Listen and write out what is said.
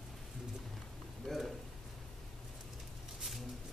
Better.